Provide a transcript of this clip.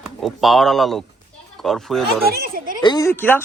ও পাওয়ারওয়ালা লোক, কর্ফুয়ে ধরে। এই যে কিরা।